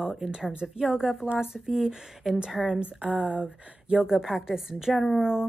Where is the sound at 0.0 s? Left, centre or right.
Right.